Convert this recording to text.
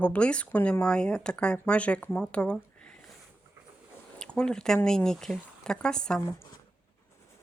Блиску немає, така як майже як матова. Колір темний нікель. Така сама.